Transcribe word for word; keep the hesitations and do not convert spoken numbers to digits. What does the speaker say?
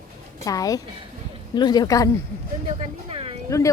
ใช่ รุ่นเดียวกัน รุ่นเดียวกันที่ไหน รุ่นเดียว